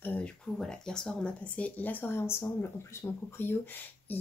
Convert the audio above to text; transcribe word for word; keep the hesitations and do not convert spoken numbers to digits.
Euh, du coup voilà, hier soir on a passé la soirée ensemble. En plus mon proprio,